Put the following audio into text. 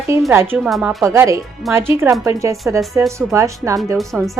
पाटील, राजू मामा पगारे, माजी ग्रामपंचायत सदस्य सुभाष नामदेव संसार.